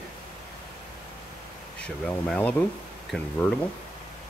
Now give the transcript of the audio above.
Chevelle Malibu convertible.